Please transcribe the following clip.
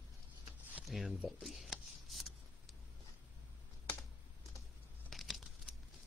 And Volpe.